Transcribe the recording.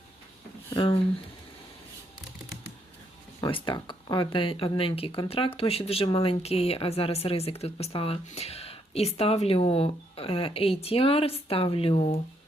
Ось так. Одненький контракт, тому що дуже маленький, а зараз ризик тут поставила. І ставлю ATR, ставлю.